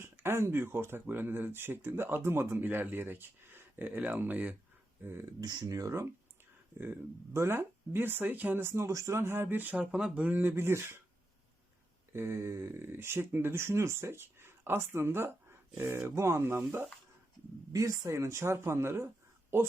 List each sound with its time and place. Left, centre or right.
0.0 s speech: right
5.4 s speech: right
5.6 s speech: right
7.3 s speech: right
12.1 s speech: right
17.7 s speech: right